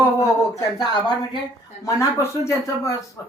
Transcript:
हो, त्यांचा आभार म्हणजे मनापासून त्यांचं.